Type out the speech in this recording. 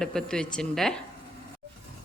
അടുപ്പത്ത് വെച്ചിട്ടുണ്ട്.